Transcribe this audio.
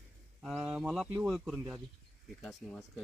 मला आपली ओळख करून द्या आधी. विकास निवास.